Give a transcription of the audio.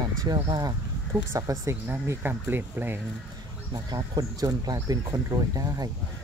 เชื่อว่าทุกสรรพสิ่งนั้นมีการเปลี่ยนแปลง นะคะ คนจนกลายเป็นคนรวยได้